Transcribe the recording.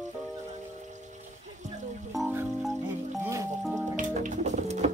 눈 막.